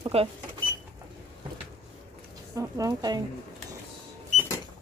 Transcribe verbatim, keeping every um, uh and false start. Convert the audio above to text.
Okay. Oh, wrong thing.